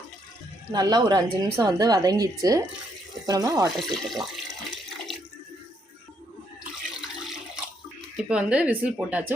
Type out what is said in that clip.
நல்லா ஒரு 5 நிமிஷம் வந்து வதங்கிடுச்சு. இப்போ நம்ம வாட்டர் சேர்த்துக்கலாம். இப்போ வந்து விசில் போட்டாச்சு.